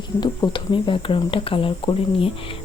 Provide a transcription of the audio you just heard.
কিন্তু প্রথমে ব্যাকগ্রাউন্ডটা কালার করে নিয়ে।